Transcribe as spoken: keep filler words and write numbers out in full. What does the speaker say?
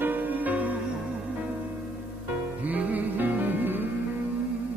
Mm-hmm.